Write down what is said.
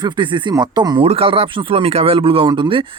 50 cc మొత్తం మూడు colour ఆప్షన్స్లో మీకు అవైలబుల్గా ఉంటుంది.